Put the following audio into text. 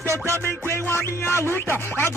Eu também tenho a minha luta.